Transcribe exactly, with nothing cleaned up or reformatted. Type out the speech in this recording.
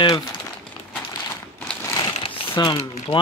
Have some